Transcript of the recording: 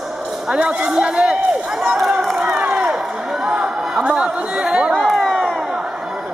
Allez Anthony, allez. En bas. Anthony, allez. Voilà.